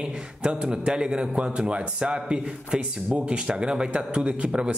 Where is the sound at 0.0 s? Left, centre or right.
Right.